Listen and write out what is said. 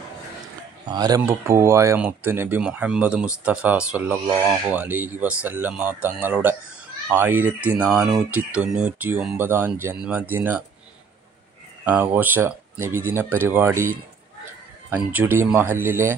ആരംഭപ്പൂവായ മുത്ത് നബി മുഹമ്മദ് മുസ്തഫ സ്വല്ലല്ലാഹു അലൈഹി വസല്ലമ തങ്ങളുടെ 1499-ാം ജന്മദിന ആഘോഷ നബിദിന പരിപാടിയിൽ അഞ്ചുടി മഹല്ലിലെ.